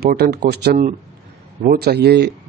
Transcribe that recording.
Important question वो चाहिए।